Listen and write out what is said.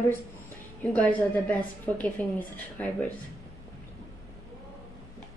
You guys are the best for giving me subscribers.